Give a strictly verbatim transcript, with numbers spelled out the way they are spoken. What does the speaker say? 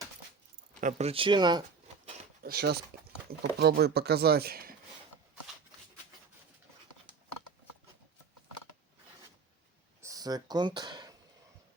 А причина, сейчас попробую показать. Секунд.